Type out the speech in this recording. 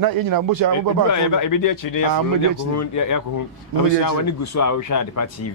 Na yɛn nyinaa mo hyɛ mo bɛba. Ebi di akyire ne yɛkɔhu abusua wɔne gu so a wohwɛ Adepa TV.